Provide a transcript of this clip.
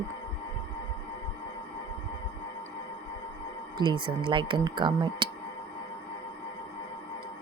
Please ಒಂದು like and comment.